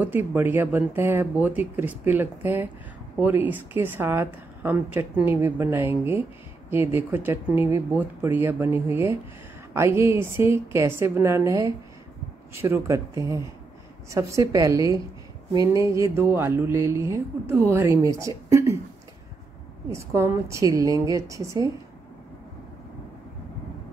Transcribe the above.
बहुत ही बढ़िया बनता है, बहुत ही क्रिस्पी लगता है। और इसके साथ हम चटनी भी बनाएंगे। ये देखो चटनी भी बहुत बढ़िया बनी हुई है। आइए इसे कैसे बनाना है शुरू करते हैं। सबसे पहले मैंने ये 2 आलू ले ली हैं और 2 हरी मिर्च। इसको हम छील लेंगे अच्छे से।